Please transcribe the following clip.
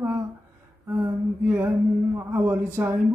وا، مون حوالی چایم.